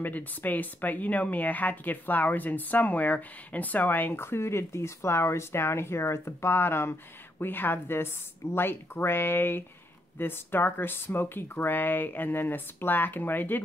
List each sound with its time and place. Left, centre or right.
0.0 s speech: left